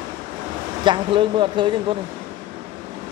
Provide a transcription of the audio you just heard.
ចាំងភ្លើងមើលអត់ឃើញទេគុណ។